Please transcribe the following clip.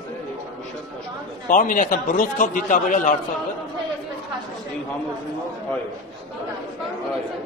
Մի շարք աշխատանք։ Պարոն Մինասյան, բռունցքով դիտավորյալ հարձակվել։ Իմ համոզումով, այո։ Այո։